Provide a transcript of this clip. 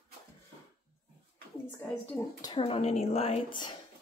These guys didn't turn on any lights.